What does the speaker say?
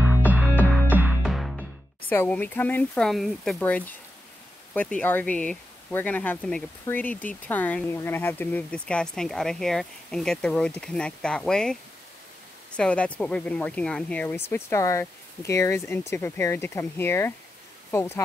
So when we come in from the bridge with the RV, we're gonna have to make a pretty deep turn. We're gonna have to move this gas tank out of here and get the road to connect that way. So that's what we've been working on here. We switched our gears into prepared to come here full time.